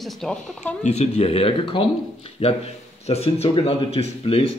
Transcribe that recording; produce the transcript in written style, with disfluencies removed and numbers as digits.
Dieses Dorf gekommen? Die sind hierher gekommen. Ja, das sind sogenannte Displaced.